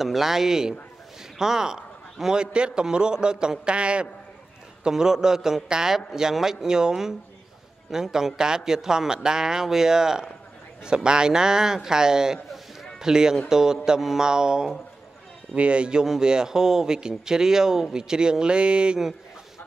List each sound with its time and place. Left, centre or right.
0.0 s a man's voice: centre; by 4.1 s right
4.8 s a man's voice: centre